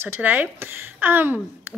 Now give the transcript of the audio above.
So today,